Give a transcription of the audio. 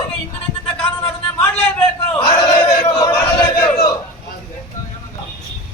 ಹಿಂದಿನಿಂದ ಕಾನೂನು ಅದನ್ನೇ ಮಾಡಲೇಬೇಕು. ಮಾಡಲೇಬೇಕು.